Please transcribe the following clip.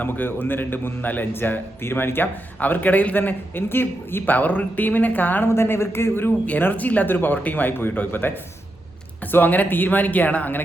നമുക്ക് 1 2 3 4 5 തീരുമാനിക്കാം. അവർക്കിടയിൽ തന്നെ എനിക്ക് ഈ പവർ ടീമിനെ കാണുമ്പോൾ തന്നെ ഇവർക്ക് ഒരു എനർജി ഇല്ലാത്തൊരു പവർ ടീമായി പോയിട്ടോ ഇപ്പോഴത്തെ. സോ അങ്ങനെ തീരുമാനിക്കുകയാണ്. അങ്ങനെ.